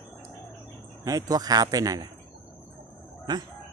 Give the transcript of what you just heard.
ไอ้ตัวขาวไปไหนล่ะ ฮะ